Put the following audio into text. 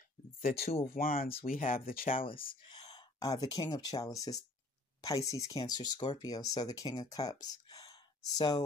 The Two of Wands, we have the Chalice. The King of Chalices, Pisces, Cancer, Scorpio, so the King of Cups. So